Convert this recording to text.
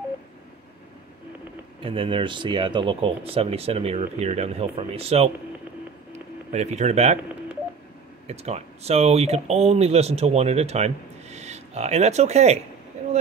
And then there's the local 70 centimeter repeater down the hill from me. So, but if you turn it back, it's gone. So you can only listen to one at a time, and that's okay.